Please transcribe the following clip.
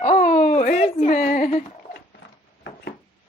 Oo, Ezme.